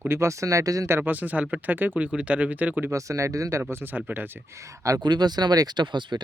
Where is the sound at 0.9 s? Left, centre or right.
Right.